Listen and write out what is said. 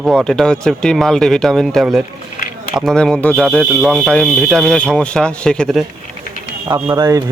এটা হচ্ছে একটি মাল্টিভিটামিন ট্যাবলেট। আপনাদের মধ্যে যাদের লং টাইম ভিটামিনের সমস্যা, সেক্ষেত্রে আপনারা এই।